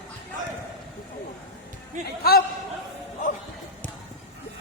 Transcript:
ไอ้ท็อป